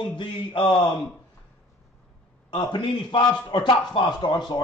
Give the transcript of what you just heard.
The Panini 5-star or Topps 5-star, I'm sorry.